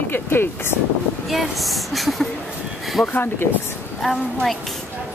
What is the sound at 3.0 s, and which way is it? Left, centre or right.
Speech, left.